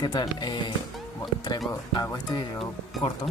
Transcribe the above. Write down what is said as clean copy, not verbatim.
¿Qué tal? Hago este video corto.